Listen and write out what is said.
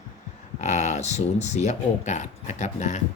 สูญเสียโอกาสนะครับนะ